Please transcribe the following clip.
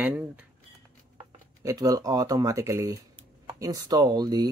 And it will automatically install the